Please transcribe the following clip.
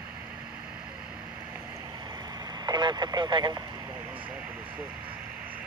T minus 15 seconds.